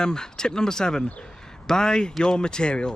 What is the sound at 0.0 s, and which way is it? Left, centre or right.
Speech, centre.